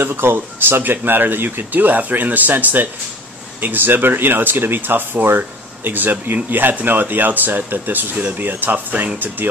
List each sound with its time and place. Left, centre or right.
0.0 s speech: right